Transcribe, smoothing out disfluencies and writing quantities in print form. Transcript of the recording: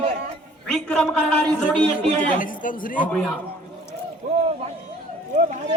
विक्रम करणारी जोडी येते. बघूया.